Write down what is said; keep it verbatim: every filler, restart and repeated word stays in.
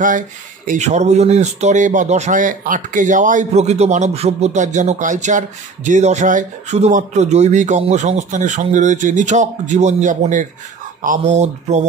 এই সর্বজনীন স্তরে বা দশায় আটকে যাওয়াই প্রকৃত মানব সভ্যতার যেন কালচার, যে দশায় শুধুমাত্র জৈবিক অঙ্গসংস্থানের সঙ্গে রয়েছে নিছক জীবনযাপনের আমোদ প্রমোদ।